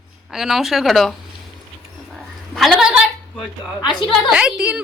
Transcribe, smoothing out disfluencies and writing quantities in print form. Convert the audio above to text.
আগে নমস্কার করো। ভালো করে কর। আশীর্বাদ। এই তিন।